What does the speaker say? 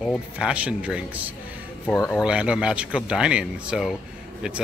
Old-fashioned drinks for Orlando Magical Dining. So it's